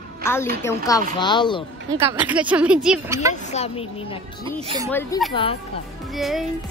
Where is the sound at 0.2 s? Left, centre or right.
Centre.